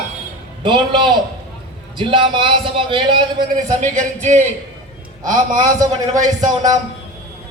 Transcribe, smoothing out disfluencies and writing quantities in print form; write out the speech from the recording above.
డోన్లో జిల్లా మహాసభ వేలాది మందిని సమీకరించి ఆ మహాసభ నిర్వహిస్తూ ఉన్నాం.